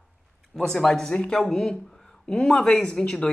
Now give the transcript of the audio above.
Você vai dizer que é o 1. 1 vezes 22